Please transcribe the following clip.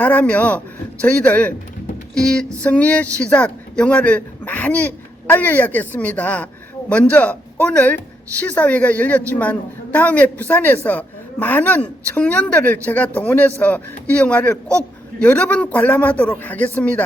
바라며 저희들 이 승리의 시작 영화를 많이 알려야겠습니다. 먼저 오늘 시사회가 열렸지만 다음에 부산에서 많은 청년들을 제가 동원해서 이 영화를 꼭 여러 번 관람하도록 하겠습니다.